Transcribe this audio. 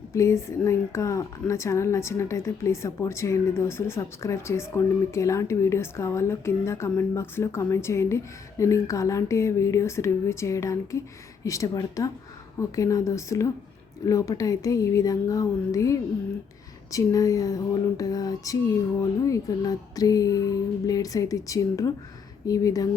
Please ఇంకా నా channel నచ్చినట్టయితే ప్లీజ్ సపోర్ట్ చేయండి దోస్తులు, సబ్స్క్రైబ్ చేసుకోండి. మీకు ఎలాంటి వీడియోస్ కావాలో కింద కమెంట్ బాక్స్లో కమెంట్ చేయండి. నేను ఇంకా అలాంటి వీడియోస్ రివ్యూ చేయడానికి ఇష్టపడతా. ఓకేనా దోస్తులు? లోపట అయితే ఈ విధంగా ఉంది. చిన్న హోల్ ఉంటుంది వచ్చి ఈ హోలు ఇక్కడ 3 బ్లేడ్స్ అయితే ఇచ్చిండ్రు ఈ విధంగా.